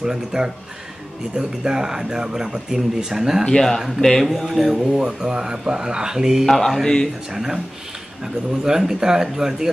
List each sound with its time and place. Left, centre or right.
0.0 s speech: centre
4.0 s speech: centre
4.3 s speech: centre
6.4 s speech: centre
7.3 s speech: centre
8.6 s speech: centre